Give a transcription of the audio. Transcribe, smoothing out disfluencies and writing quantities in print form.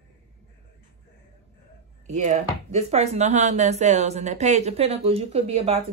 Yeah, this person done hung themselves. And that Page of Pentacles, you could be about to